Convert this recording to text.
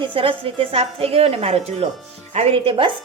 સરસ રીતે સાફ થઈ ગયો ને મારો ચૂલો. આવી રીતે બસ.